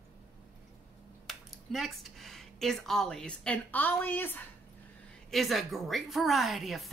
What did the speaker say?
Next is Ollie's. And Ollie's is a great variety of